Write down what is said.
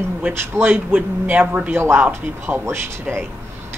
Witchblade would never be allowed to be published today.